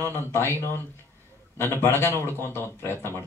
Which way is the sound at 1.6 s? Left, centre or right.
Left.